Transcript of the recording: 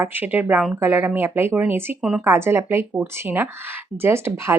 শেডের brown colour আমি apply করে নিয়েছি, কোনো কাজল অ্যাপ্লাই করছি না, জাস্ট ভালো।